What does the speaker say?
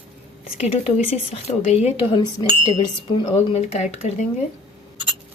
इसकी डो थोड़ी सी सख्त हो गई है, तो हम इसमें 1 टेबल स्पून और मिल्क ऐड कर देंगे।